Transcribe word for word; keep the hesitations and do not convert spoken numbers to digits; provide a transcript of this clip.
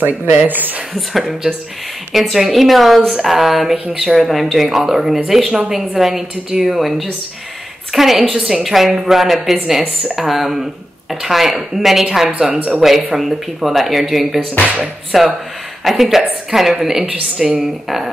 Like this, sort of just answering emails, uh, making sure that I'm doing all the organizational things that I need to do, and just, it's kind of interesting trying to run a business um, a time, many time zones away from the people that you're doing business with. So I think that's kind of an interesting uh,